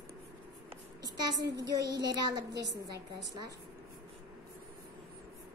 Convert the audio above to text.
İsterseniz videoyu ileri alabilirsiniz arkadaşlar.